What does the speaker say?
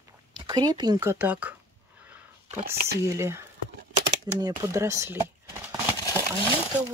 Крепенько так подсели, вернее, подросли. То они-то.